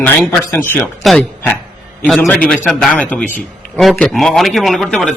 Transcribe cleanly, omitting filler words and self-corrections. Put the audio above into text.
9% sure. তাই? হ্যাঁ, এই জন্য ডিভাইসটার দাম এত বেশি। অনেকে মনে করতে পারে।